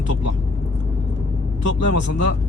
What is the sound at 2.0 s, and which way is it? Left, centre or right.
Speech, left.